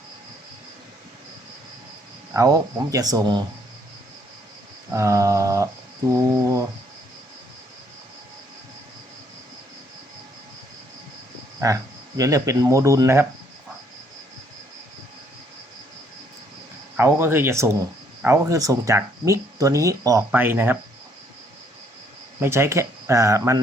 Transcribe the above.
เอาผมจะส่ง ตัว อ่ะจะเลือกเป็นโมดูลนะครับ เอาก็คือจะส่ง เอาก็คือส่งจาก mix ตัวนี้ออกไปนะครับ ไม่ใช้แค่มัน